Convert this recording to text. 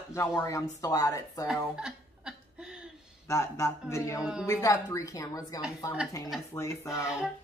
Don't worry, I'm still at it. So that video, we've got 3 cameras going simultaneously. So.